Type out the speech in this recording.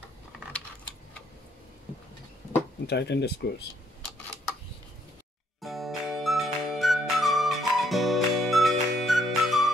And tighten the screws.